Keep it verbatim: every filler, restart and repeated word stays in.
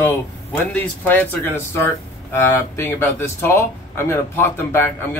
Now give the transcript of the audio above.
So when these plants are gonna start uh, being about this tall, I'm gonna pot them back. I'm gonna